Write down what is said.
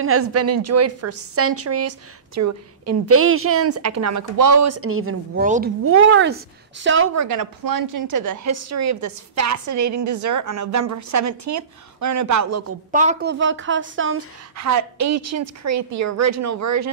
Has been enjoyed for centuries through invasions, economic woes, and even world wars. So we're going to plunge into the history of this fascinating dessert on November 17th, learn about local baklava customs, how ancients create the original version.